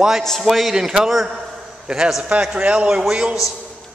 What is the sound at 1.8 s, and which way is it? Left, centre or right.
A man's voice, centre.